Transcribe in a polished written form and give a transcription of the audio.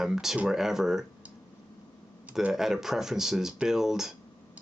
to wherever the edit preferences build.